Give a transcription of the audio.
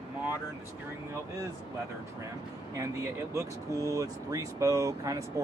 Modern. The steering wheel is leather trim, and it looks cool. It's 3-spoke, kind of sporty.